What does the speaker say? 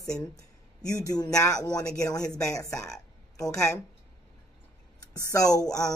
And you do not want to get on his bad side, okay? So,